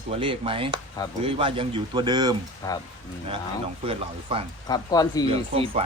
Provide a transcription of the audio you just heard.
ตัวเลขไหม ครับผม หรือว่ายังอยู่ตัวเดิม ครับ นะให้น้องเฟิร์นเล่าให้ฟัง ครับก่อนสี่ เรื่องความฝัน